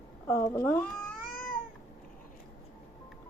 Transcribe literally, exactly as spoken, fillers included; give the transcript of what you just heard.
Obuna.